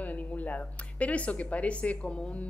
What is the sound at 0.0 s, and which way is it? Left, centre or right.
Speech, left.